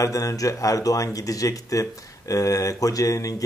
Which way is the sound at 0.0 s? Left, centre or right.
Left.